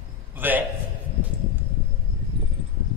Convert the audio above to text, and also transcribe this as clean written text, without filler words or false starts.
Ve.